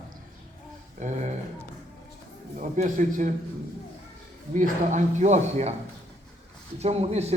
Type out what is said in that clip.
Описується місто Антіохія. У цьому місці.